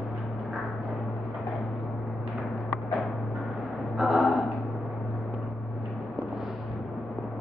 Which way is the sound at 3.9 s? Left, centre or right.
Centre.